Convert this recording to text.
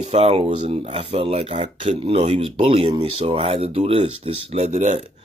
Followers, and I felt like I couldn't, you know, he was bullying me, so I had to do this. This led to that.